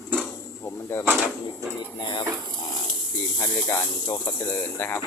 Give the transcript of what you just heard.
ผมเหมือนเดิมนะครับนิดนิดนะครับ ทีมให้บริการโชคทรัพย์เจริญนะครับ